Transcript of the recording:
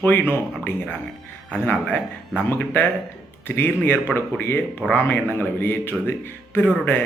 போயிடும் அப்படிங்கிறாங்க. அதனால் நம்மக்கிட்ட திடீர்னு ஏற்படக்கூடிய பொறாமை எண்ணங்களை வெளியேற்றுவது, பிறரோட